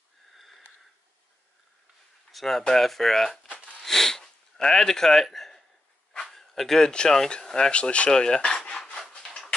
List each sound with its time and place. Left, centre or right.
2.3 s speech: centre
3.5 s a sound: left
3.8 s speech: centre
8.6 s rub: left